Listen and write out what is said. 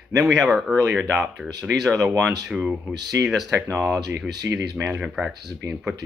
Then we have our early adopters. So these are the ones who see this technology, who see these management practices being put to